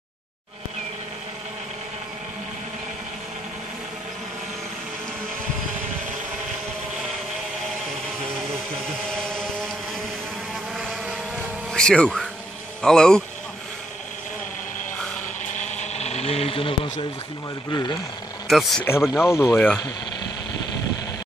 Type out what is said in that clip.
Zo, hallo. Die dingen die kunnen gewoon 70 km per uur, hè? Dat heb ik nou al door, ja.